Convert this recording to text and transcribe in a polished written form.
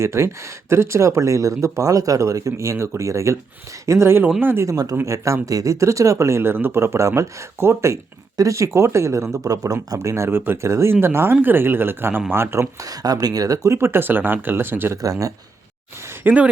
Train திருச்சிராப்பள்ளியிலிருந்து Palakkad வரைக்கும் இயங்கக்கூடிய ரயில். இந்த ரயில் 1ஆம் தேதி மற்றும் 8ஆம் தேதி திருச்சிராப்பள்ளியிலிருந்து புறப்படாமல் திருச்சி கோட்டையிலிருந்து புறப்படும் அப்படின்னு அறிவிப்பிருக்கிறது. இந்த 4 ரயில்களுக்கான மாற்றம் அப்படிங்கிறத குறிப்பிட்ட சில நாட்களில் செஞ்சுருக்கிறாங்க. இந்த.